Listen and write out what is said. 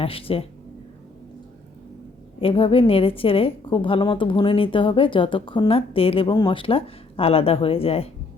আসছে। এভাবে নেড়ে চেড়ে খুব ভালো মতো ভুনে নিতে হবে যতক্ষণ না তেল এবং মশলা আলাদা হয়ে যায়।